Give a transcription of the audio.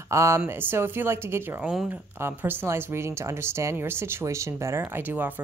So if you'd like to get your own personalized reading to understand your situation better, I do offer